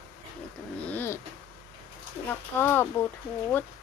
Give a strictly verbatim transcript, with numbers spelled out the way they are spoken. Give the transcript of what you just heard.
อยู่ตรงนี้ แล้วก็บลูทูธ